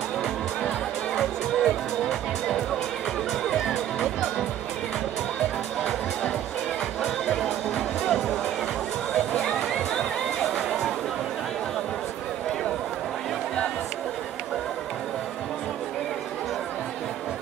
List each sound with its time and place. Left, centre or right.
0.2 s music: centre
3.4 s music: centre
3.7 s music: centre
7.4 s music: centre
9.4 s music: centre